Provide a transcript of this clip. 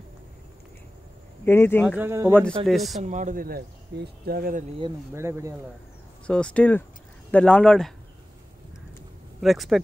Anything over this place. ಮಾಡುದಿಲ್ಲ ಇಷ್ಟು ಜಾಗದಲ್ಲಿ ಏನು ಬೆಳೆ ಬೆಳೆಯಲ್ಲ. So still the landlord respect.